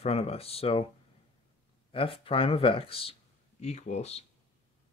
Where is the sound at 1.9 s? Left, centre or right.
Left.